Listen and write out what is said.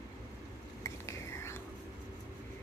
Good girl.